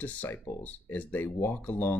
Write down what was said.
disciples as they walk along.